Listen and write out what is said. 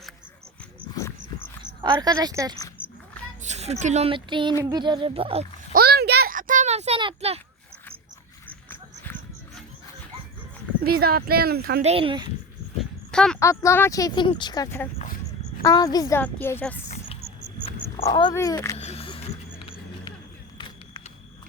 Arkadaşlar 0 kilometre yeni bir araba al. Oğlum gel, tamam sen atla. Biz de atlayalım tam, değil mi? Tam atlama keyfini çıkartalım. Ama biz de atlayacağız. Abi.